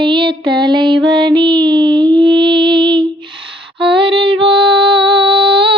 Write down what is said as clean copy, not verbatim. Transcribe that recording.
தலைவனே அருள்வாய்.